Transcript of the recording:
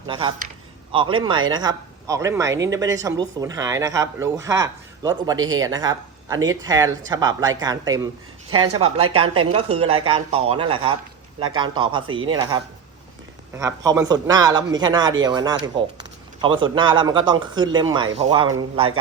นะครับ ออกเล่มใหม่นะครับ ออกเล่มใหม่นี่ไม่ได้ชำรุดสูญหายนะครับ หรือว่ารถอุบัติเหตุนะครับ อันนี้แทนฉบับรายการเต็ม แทนฉบับรายการเต็มก็คือรายการต่อนั่นแหละครับ รายการต่อภาษีนี่แหละครับ นะครับ พอมันสุดหน้าแล้วมีแค่หน้าเดียวไงหน้า 16 พอมันสุดหน้าแล้วมันก็ต้องขึ้นเล่มใหม่เพราะว่ามันรายการ